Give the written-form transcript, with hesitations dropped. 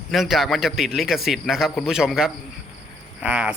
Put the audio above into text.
เนื่องจากมันจะติดลิขสิทธิ์นะครับ คุณผู้ชมครับ